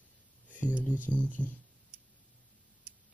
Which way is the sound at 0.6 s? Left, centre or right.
Right.